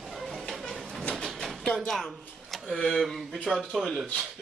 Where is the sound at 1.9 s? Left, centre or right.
Centre.